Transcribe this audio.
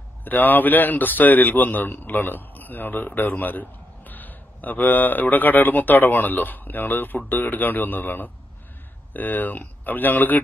രാവിലെ ഇൻഡസ്ട്രിയൽ ഏരിയയിലേക്ക് വന്നതാണ് ഞങ്ങൾ ഡ്രൈവർമാർ. അപ്പോൾ ഇവിടെ കടകൾ മൊത്തം അടവാണല്ലോ. ഞങ്ങൾ ഫുഡ് എടുക്കാൻ വേണ്ടി വന്നതാണ്. അപ്പം ഞങ്ങൾക്ക്.